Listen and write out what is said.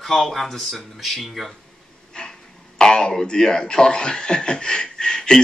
Karl Anderson, the Machine Gun. Oh, yeah, Karl.